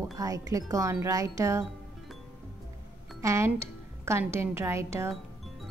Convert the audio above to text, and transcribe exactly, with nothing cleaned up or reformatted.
I click on Writer and Content Writer.